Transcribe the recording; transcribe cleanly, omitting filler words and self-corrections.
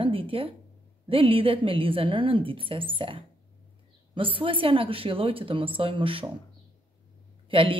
Renditje dhe lidhet me lidhëzën rënditëse se. Mësuesja na këshilloi që të mësojmë më shumë. Fjalia.